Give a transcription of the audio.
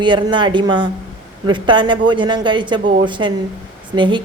ഉയർന്ന അടിമ, മൃഷ്ടാന്നഭോജനം കഴിച്ച ഭോഷൻ,